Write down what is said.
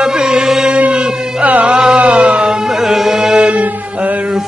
بالأعمال.